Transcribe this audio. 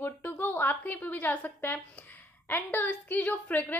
Good to go, आप कहीं पे भी जा सकते हैं। एंड इसकी जो फ्रेग्रेंस